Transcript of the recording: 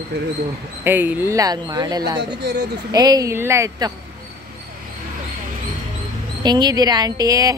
ಏ ಇಲ್ಲ, ಹಂಗೆ ಮಾಡಲ್ಲ. ಏ ಇಲ್ಲ, ಎತ್ತೋ. ಹೆಂಗಿದ್ದೀರಾ ಆಂಟಿ?